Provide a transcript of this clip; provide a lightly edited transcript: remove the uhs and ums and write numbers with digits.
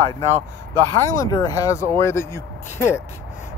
Now, the Highlander has a way that you kick.